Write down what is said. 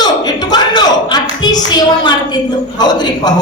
ಇಟ್ಟುಕೊಂಡು ಅತ್ತಿ ಸೇವೆ ಮಾಡ್ತಿದ್ಲು. ಹೌದ್ರಿಪ್ಪ.